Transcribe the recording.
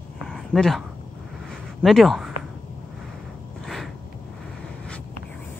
내려. 내려.